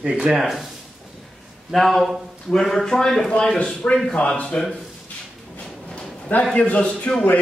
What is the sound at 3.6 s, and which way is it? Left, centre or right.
Speech, left.